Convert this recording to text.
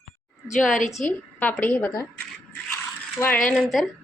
ज्वारीची पापडी हे बघा वाळल्यानंतर.